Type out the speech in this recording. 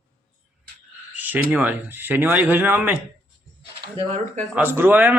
शनिवारी, शनिवारी घरी ना मम्मी? उद्या वारुट काय? आज गुरुवार आहे ना.